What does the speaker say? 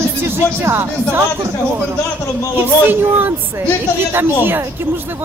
Життя за кордоном і всі нюанси, які там є, які, можливо,